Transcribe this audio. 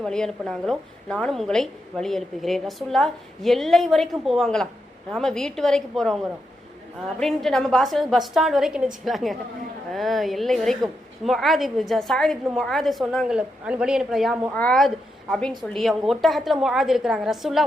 வழி அனுப்புனாங்களோ நானும் உங்களை வழி அனுப்புகிறேன். ரசூல்லா எல்லை வரைக்கும் போவாங்களாம். நாம வீட்டு வரைக்கும் போகிறோங்கிறோம் அப்படின்ட்டு நம்ம பாஷையில பஸ் ஸ்டாண்ட் வரைக்கும் என்ன செய்றாங்க, எல்லை வரைக்கும். முஆத் சஅத் இப்னு முஆத் சொன்னாங்கல்ல, வழி அனுப்புனா யா முஆத் அப்படின்னு சொல்லி அவங்க ஒட்டகத்தில் முஆத் இருக்கிறாங்க. ரசூல்லா.